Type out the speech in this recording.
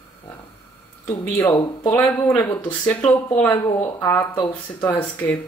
Tu bílou polevu nebo tu světlou polevu a tou si to hezky.